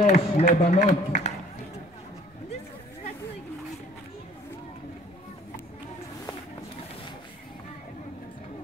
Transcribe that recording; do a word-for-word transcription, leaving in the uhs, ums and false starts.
לבנות.